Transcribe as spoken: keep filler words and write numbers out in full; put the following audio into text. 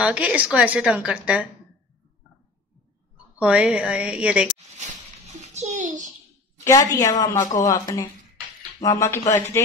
आके इसको ऐसे तंग करता है। होए होए, ये देख। क्या दिया मामा को आपने? मामा की बर्थडे।